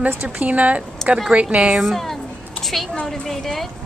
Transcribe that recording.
Mr. Peanut. Got a great name. Treat motivated.